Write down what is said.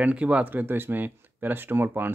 Brand की बात करें तो इसमें पैरासीटामोल 500।